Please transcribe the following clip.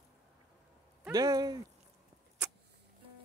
Yay!